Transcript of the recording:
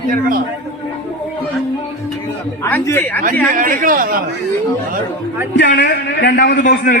5 5 5 ആണ് രണ്ടാമത് ബോക്സ്.